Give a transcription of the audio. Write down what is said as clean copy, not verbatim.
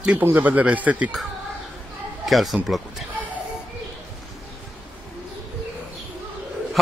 Din punct de vedere estetic, chiar sunt plăcute.